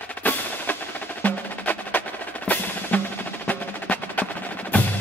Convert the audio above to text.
(no speech)